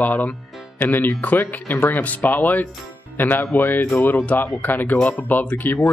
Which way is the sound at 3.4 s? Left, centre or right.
Left.